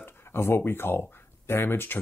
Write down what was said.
Of what we call damage to